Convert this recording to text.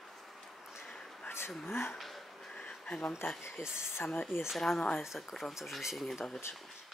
Patrzymy. Powiem wam tak, jest rano, a jest tak gorąco, że się nie da wytrzymać.